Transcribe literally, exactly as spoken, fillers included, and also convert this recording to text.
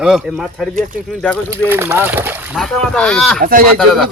এই মাছ ছাড়ি দিয়ে আসছি, তুমি দেখো শুধু এই মাছ মাথা মাথা হয়ে গেছে। আচ্ছা, এই।